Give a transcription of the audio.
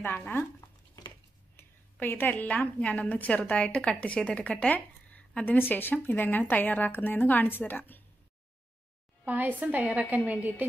ഇതാണ്. അപ്പോൾ ഇതെല്ലാം ഞാനൊന്ന് ചെറുതായിട്ട് കട്ട് ചെയ്തെടുക്കട്ടെ. അതിനുശേഷം ഇതെങ്ങനെ തയ്യാറാക്കുന്നതെന്ന് കാണിച്ചു തരാം. പായസം തയ്യാറാക്കാൻ വേണ്ടിയിട്ട്.